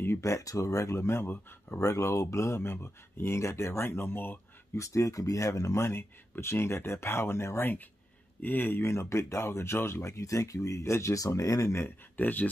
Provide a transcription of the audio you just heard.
You back to a regular member, a regular old blood member, and you ain't got that rank no more. You still can be having the money, but you ain't got that power and that rank. Yeah, you ain't no big dog in Georgia like you think you is. That's just on the internet. That's just